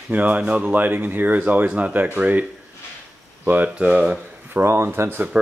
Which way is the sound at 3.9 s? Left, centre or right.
Centre.